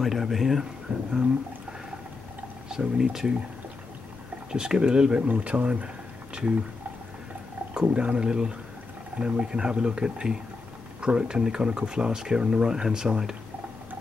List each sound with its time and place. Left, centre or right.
0.0 s speech: centre
0.9 s a sound: right
2.7 s speech: centre
4.5 s speech: centre
7.8 s speech: right